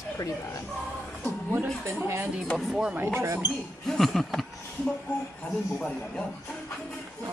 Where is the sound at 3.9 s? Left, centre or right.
Centre.